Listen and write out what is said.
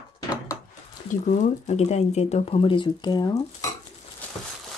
그리고 여기다 이제 또 버무려 줄게요.